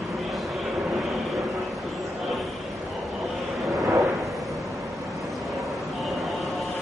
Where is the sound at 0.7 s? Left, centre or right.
Centre.